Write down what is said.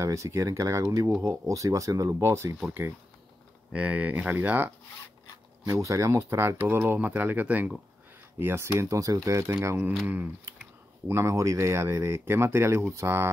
A ver si quieren que le haga algún dibujo o sigo haciendo el unboxing, porque en realidad me gustaría mostrar todos los materiales que tengo y así entonces ustedes tengan una mejor idea de qué materiales usar.